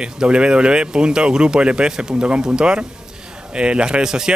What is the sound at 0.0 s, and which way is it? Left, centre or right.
Speech, centre.